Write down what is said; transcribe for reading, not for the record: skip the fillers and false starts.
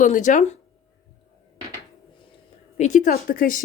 Kullanacağım. Ve 2 tatlı kaşığı.